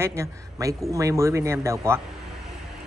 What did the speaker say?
Hết nhá. Máy cũ máy mới bên em đều có.